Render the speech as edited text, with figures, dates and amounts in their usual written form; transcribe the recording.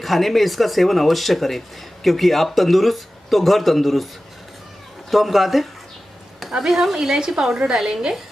खाने में इसका सेवन अवश्य करें, क्योंकि आप तंदुरुस्त तो घर तंदुरुस्त। तो हम कहाँ थे? अभी हम इलायची पाउडर डालेंगे।